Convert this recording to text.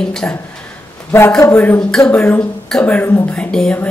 Ba kabarinmu ba ɗaya ba.